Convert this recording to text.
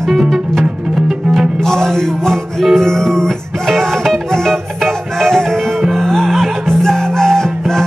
All you want to do is ride around, Sally, Sally.